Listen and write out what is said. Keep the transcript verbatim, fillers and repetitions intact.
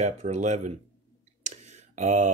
Chapter eleven. Uh,